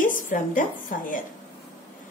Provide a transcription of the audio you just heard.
From the fire.